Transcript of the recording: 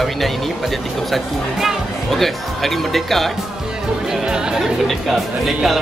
Perkahwinan ini pada 31 Ogos, Hari Merdeka. Hari Merdeka. Merdeka lah.